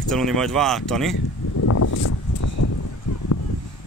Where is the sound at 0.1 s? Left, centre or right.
Centre.